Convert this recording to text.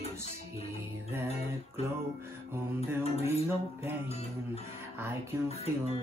You see that glow on the window pane? I can feel.